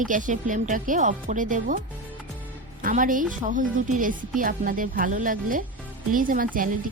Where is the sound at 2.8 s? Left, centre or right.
Right.